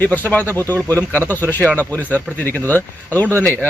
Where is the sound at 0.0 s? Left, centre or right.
Left.